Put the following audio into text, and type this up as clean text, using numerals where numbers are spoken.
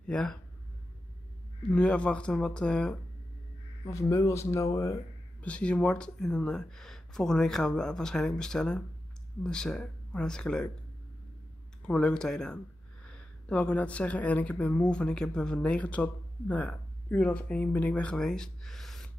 Ja. Nu afwachten wat voor meubels het nou precies wordt. En dan volgende week gaan we waarschijnlijk bestellen. Dus wordt hartstikke leuk. Er komen leuke tijden aan. Dat wil ik laten zeggen. En ik heb ben moe, want ik heb van 9 tot, nou ja, uur of 1 ben ik weg geweest.